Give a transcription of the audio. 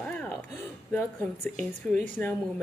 Wow. Welcome to Inspirational Moment.